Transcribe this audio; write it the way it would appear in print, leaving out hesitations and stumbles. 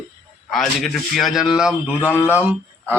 আজকে একটু পেঁয়াজ আনলাম, দুধ আনলাম।